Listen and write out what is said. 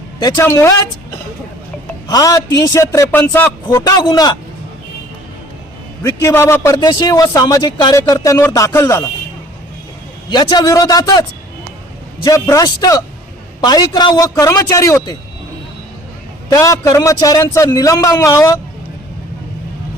त्याच्यामुळेच हा 353चा खोटा गुन्हा विक्की बाबा परदेशी व सामाजिक कार्यकर्त्यांवर दाखल झाला. याच्या विरोधातच जे भ्रष्ट पाईकराव व कर्मचारी होते, त्या कर्मचाऱ्यांचं निलंबन व्हावं.